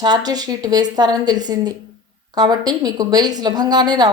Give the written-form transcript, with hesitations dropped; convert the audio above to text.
Charge sheet వేస్తారని తెలిసింది. కాబట్టి మీకు బెయిల్ సులభంగానే.